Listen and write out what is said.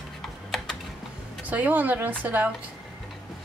So you want to rinse it out.